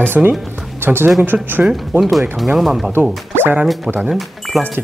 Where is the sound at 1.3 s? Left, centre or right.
Centre.